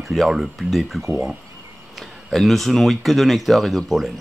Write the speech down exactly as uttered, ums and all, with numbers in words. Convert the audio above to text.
Le des plus courants. Elle ne se nourrit que de nectar et de pollen.